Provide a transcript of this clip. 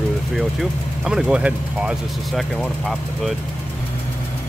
With the 302. I'm going to go ahead and pause this a second. I want to pop the hood.